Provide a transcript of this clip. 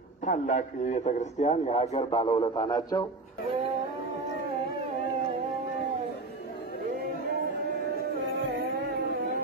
ታላቅ የቤተ ክርስቲያን የሀገር ባለውለታ ናቸው።